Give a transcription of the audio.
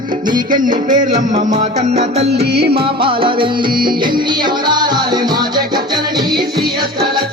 నీకెన్ని పేర్లమ్మ మా కన్న తల్లి మా పాల వెళ్ళి. ఎన్ని అవతారాలే మా జగజ్జనని శ్రీ అష్టలక్ష్మి.